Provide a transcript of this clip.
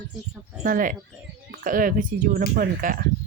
27 28 นั่นแหละ ก็เอื้อยก็สิอยู่นำเพิ่นก็